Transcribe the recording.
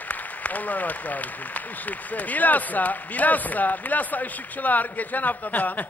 Onlar haklı abicim. Işık, ses. Bilhassa ışıkçılar geçen haftadan.